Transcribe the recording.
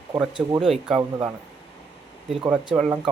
കുറച്ചുകൂടി ഒഴിക്കാവുന്നതാണ്. ഇതിൽ കുറച്ച് വെള്ളം.